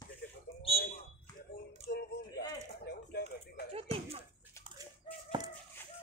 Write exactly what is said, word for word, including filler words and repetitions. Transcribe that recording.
Muncul pun enggak. Ya udah berarti enggak. Cuti, Mak.